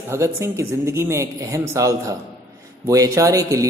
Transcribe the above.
भगत सिंह की जिंदगी में एक अहम साल था। वो HRA के।